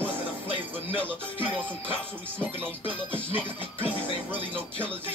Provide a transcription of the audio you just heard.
Wasn't a flavor vanilla. He want some clout, so we smoking on Billa. Niggas be goofies, ain't really no killers.